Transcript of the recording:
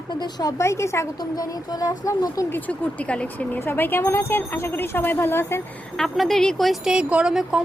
আপনাদের সবাইকে স্বাগতম জানিয়ে চলে আসলাম নতুন কিছু কুর্তি কালেকশন নিয়ে। সবাই কেমন আছেন? আশা করি সবাই ভালো আছেন। আপনাদের রিকোয়েস্টে এই গরমে কম।